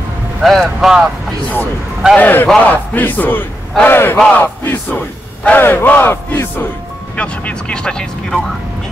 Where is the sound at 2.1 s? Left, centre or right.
Left.